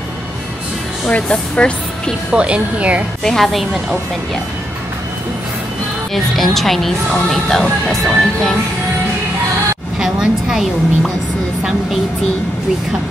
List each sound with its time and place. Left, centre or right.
1.0 s speech: centre
2.3 s speech: centre
3.3 s speech: centre
6.1 s speech: centre
9.9 s a woman's voice: centre